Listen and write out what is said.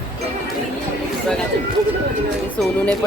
बघा, सोनूने पण.